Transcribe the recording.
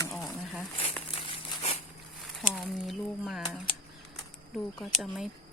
ออกนะคะ พอมีลูกมา ลูกก็จะไม่